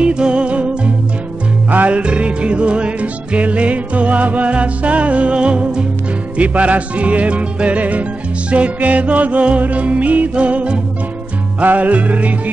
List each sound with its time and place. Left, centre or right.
0.0 s music: centre